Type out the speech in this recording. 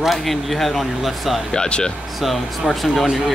Right hand, you have it on your left side. Gotcha. So sparks don't go in your ear.